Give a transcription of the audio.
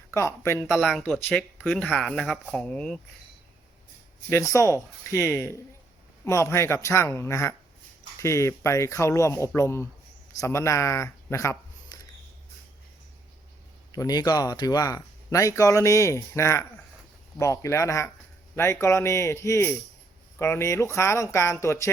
ก็เป็นตารางตรวจเช็คพื้นฐานนะครับของ เดนโซที่ มอบให้กับช่างนะฮะ ที่ไปเข้าร่วมอบรมสัมมนานะครับ ตัวนี้ก็ถือว่าในกรณีนะฮะ บอกอยู่แล้วนะฮะในกรณีที่ กรณีลูกค้าต้องการตรวจเช็ค